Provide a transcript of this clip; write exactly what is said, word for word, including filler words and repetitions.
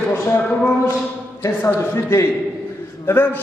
Boşa yapılmamış, tesadüfi değil. Efendim.